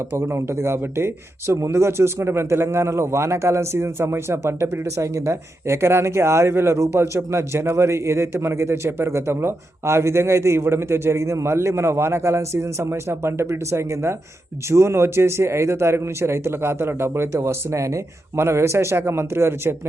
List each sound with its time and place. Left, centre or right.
0.2 s a man's voice: right